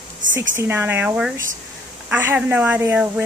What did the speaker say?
69 hours. I have no idea when.